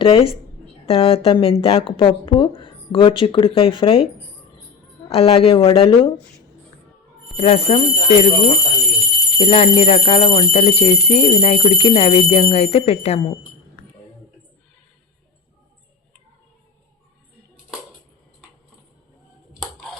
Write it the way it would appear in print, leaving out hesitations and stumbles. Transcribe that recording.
Rice, తర్వాత మెంతాకు పప్పు, గోరుచిక్కుడుకాయ ఫ్రై, అలాగే వడలు, రసం, పెరుగు, ఇలా అన్ని రకాల వంటలు చేసి వినాయకుడికి నైవేద్యంగా అయితే పెట్టాము.